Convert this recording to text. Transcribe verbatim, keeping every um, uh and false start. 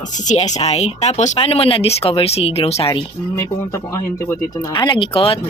Si C S I. Tapos, paano mo na-discover si Grocery? May pumunta pong ahente po dito na Ah, nag-ikot.